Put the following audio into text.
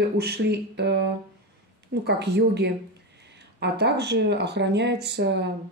Ушли, ну, как йоги, а также охраняется.